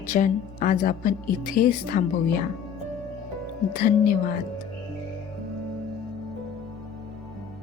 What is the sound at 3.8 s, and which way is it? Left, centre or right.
Speech, left.